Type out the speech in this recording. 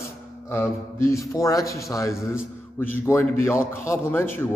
Of these four exercises, which is going to be all complementary.